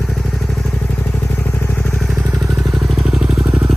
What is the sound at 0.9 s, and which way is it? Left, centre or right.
Motorcycle, centre.